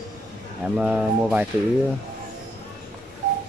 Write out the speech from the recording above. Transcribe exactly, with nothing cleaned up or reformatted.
Em uh, mua vài thứ.